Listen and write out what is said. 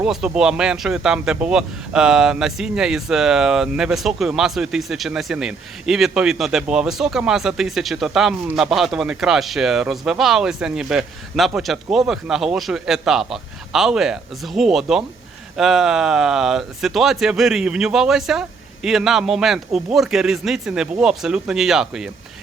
Росту була меншою там, де було насіння із невисокою масою тисячі насінин. І відповідно, де була висока маса тисячі, то там набагато вони краще розвивалися, ніби на початкових, наголошую, етапах. Але згодом ситуація вирівнювалася, і на момент уборки різниці не було абсолютно ніякої.